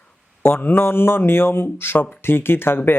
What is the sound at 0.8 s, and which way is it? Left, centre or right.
Speech, left.